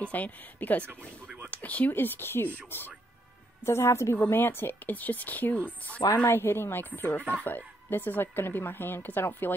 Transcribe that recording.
Saying, because cute is cute. It doesn't have to be romantic. It's just cute. Why am I hitting my computer with my foot? This is like gonna be my hand because I don't feel like.